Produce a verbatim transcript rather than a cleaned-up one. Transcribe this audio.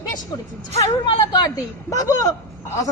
বেশ করেছি, ঝাড়ুর মালা তো আর দেই বাবু। আচ্ছা।